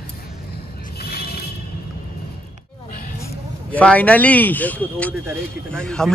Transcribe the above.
Finally हम।